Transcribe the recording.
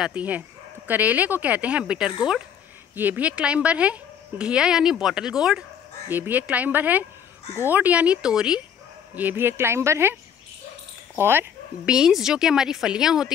जाती है। तो करेले को कहते हैं बिटर गोर्ड, ये भी एक क्लाइंबर है। घिया यानी बॉटल गोर्ड, ये भी एक क्लाइंबर है। गोर्ड यानी तोरी, ये भी एक क्लाइंबर है। और बीन्स जो कि हमारी फलियां होती